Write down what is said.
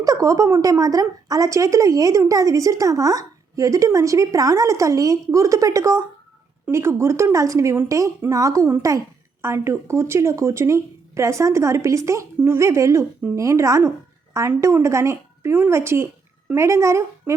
ఎంత కోపం ఉంటే మాత్రం అలా చేతిలో ఏది ఉంటే అది విసురుతావా? ఎదుటి మనిషివి ప్రాణాలు తల్లి, గుర్తుపెట్టుకో. నీకు గుర్తుండాల్సినవి ఉంటే నాకు ఉంటాయి అంటూ కుర్చీలో కూర్చుని ప్రశాంత్ గారు పిలిస్తే నువ్వే వెళ్ళు, నేను రాను అంటూ ఉండగానే ప్యూన్ వచ్చి, మేడం గారు.